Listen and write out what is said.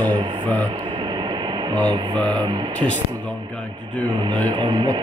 of tests that I'm going to do and on what